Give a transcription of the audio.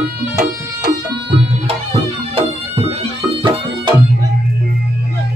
(no speech)